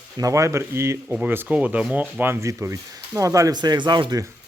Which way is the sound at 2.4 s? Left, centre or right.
Right.